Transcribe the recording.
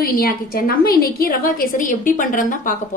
Iniya kitchen. நம்ம இன்னைக்கு ரவா கேசரி எப்படி பண்றதுன்னு தான் பார்க்க போறோம்.